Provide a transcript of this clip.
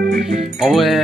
Ovo je